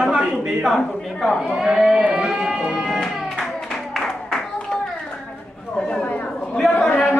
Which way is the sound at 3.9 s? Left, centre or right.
Centre.